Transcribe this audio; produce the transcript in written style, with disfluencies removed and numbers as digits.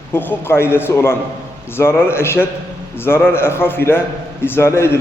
Hukuk kaidesi olan zarar eşed, zarar ehaf ile izale edilir.